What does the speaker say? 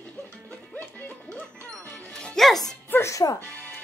Yes! First try!